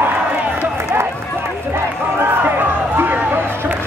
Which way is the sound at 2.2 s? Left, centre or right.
Right.